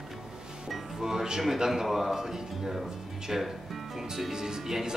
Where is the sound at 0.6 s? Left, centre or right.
Centre.